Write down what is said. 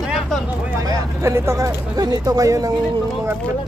Ganito ngayon ang mga trip.